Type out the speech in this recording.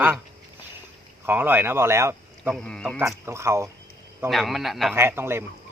อ่ะ ของอร่อยนะบอกแล้ว ต้องกัดต้องเขา ต้อง หนังมันน่ะหนัง ต้องแคะต้องเล็ม